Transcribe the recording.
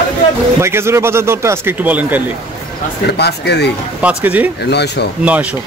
ভাই, খেজুরের বাজার দরটা আজকে একটু বলেন কাইন্ডলি। 5 KG. 5 KG 900। 900।